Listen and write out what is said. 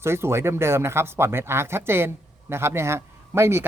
สวยๆ เดิมๆนะครับ spot เม็ดอาร์คชัดเจนนะครับเนี่ยฮะไม่มี